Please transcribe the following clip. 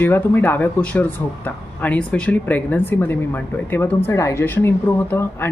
जेव्हा तुम्ही डाव्या कुशीवर झोपता आणि स्पेशली प्रेग्नन्सीमध्ये मी म्हणतोय, तेव्हा तुमचं डायजेशन इम्प्रूव्ह होतं. आणि